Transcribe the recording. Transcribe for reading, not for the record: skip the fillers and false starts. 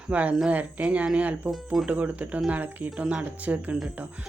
വഴന്ന് വരട്ടെ. ഞാൻ അല്പം ഉപ്പിട്ട് കൊടുത്തിട്ടൊന്ന് ഇളക്കിയിട്ടൊന്ന് അടച്ച് വെക്കുന്നുണ്ട് കേട്ടോ.